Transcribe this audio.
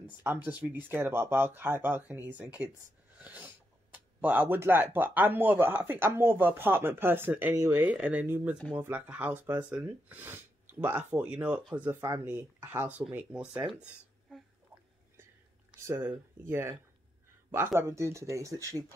I'm just really scared about high balconies and kids. But I would like, but I'm more of a, I think I'm more of an apartment person anyway, and then Newman's more of like a house person. But I thought, you know what, because of family, a house will make more sense. So yeah. But what I've been doing today is literally